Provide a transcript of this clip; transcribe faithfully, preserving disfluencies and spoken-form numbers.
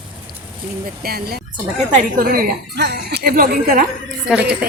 मेणबत्त्या आणल्या. चला, काही तयारी करून येऊया. हे ब्लॉगिंग करा. करते.